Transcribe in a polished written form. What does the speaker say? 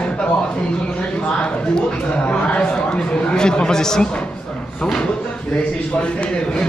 Feito pra fazer 5.